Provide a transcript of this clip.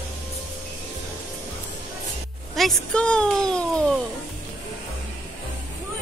Let's go！